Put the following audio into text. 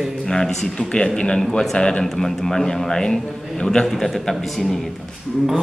Nah, di situ keyakinan kuat saya dan teman-teman yang lain, ya udah kita tetap di sini gitu.